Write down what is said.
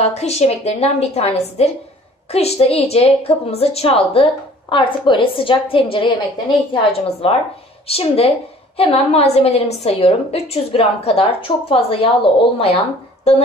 Kış yemeklerinden bir tanesidir. Kış da iyice kapımızı çaldı. Artık böyle sıcak tencere yemeklerine ihtiyacımız var. Şimdi hemen malzemelerimi sayıyorum. 300 gram kadar çok fazla yağlı olmayan dana